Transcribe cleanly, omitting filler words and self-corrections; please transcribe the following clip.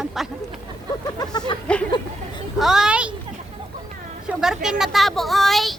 Oy! Sugar cane na tabo, oy!